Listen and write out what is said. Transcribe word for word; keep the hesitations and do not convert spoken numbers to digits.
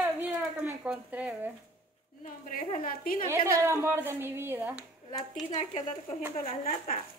Mira lo que me encontré, ve. No, hombre, esa es la tina que Ese es el amor de mi vida. La tina que anda recogiendo las latas.